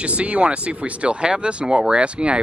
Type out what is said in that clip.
You see, you want to see if we still have this and what we're asking. I